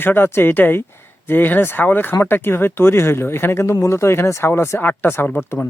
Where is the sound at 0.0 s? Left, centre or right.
Left.